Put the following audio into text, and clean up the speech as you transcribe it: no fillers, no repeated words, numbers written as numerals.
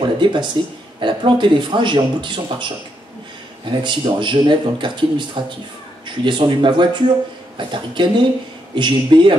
Pour la dépasser, elle a planté les freins, j'ai embouti son pare-choc. Un accident à Genève dans le quartier administratif. Je suis descendu de ma voiture, prêt à ricaner, et j'ai béé à